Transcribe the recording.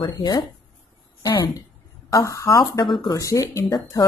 Over here and a half double crochet in the third.